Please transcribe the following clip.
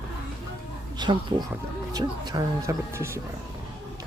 샴푸 가격 7,470원.